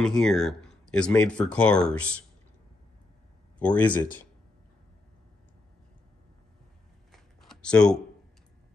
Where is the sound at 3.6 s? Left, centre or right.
Centre.